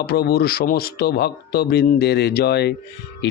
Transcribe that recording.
মহাপ্রভুর সমস্ত ভক্তবৃন্দের জয়।